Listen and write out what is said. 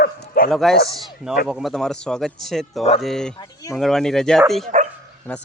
Hello guys, નવા બ્લોગમાં તમારું સ્વાગત છે. તો આજે મંગળવારની રજા હતી અને.